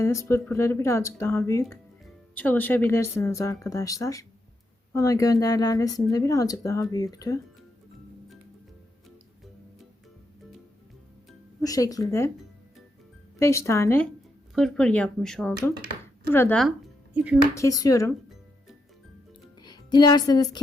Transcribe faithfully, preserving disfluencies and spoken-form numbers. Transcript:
Pırpırları birazcık daha büyük çalışabilirsiniz arkadaşlar. Bana gönderilen resimde birazcık daha büyüktü. Bu şekilde beş tane pırpır yapmış oldum. Burada ipimi kesiyorum. Dilerseniz